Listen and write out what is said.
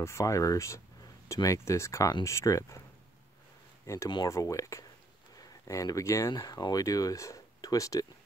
Fibers to make this cotton strip into more of a wick. And to begin, all we do is twist it.